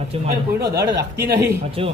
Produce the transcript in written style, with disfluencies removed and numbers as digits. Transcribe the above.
અને કોઈનો દળ રાખતી નહીં.